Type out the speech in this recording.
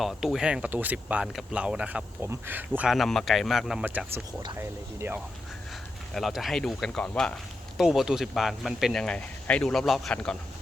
ต่อตู้แห้งประตู 10 บานกับเรานะครับผมลูกค้านำมาไกลมากนำมาจากสุโขทัยเลยทีเดียว แต่เราจะให้ดูกันก่อนว่าตู้ประตู 10 บานมันเป็นยังไง ให้ดูรอบๆคันก่อน